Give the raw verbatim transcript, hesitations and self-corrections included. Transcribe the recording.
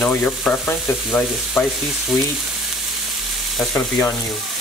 Know your preference. If you like it spicy, sweet, that's gonna be on you.